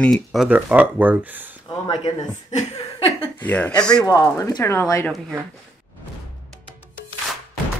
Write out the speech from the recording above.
Any other artworks? Oh my goodness. Yes. Every wall. Let me turn on a light over here.